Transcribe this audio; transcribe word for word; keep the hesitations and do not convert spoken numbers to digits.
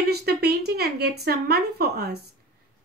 Finish the painting and get some money for us.